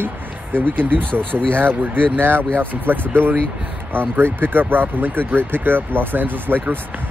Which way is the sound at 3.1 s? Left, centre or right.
Right.